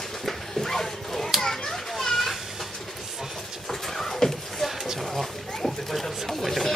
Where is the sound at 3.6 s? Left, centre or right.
Centre.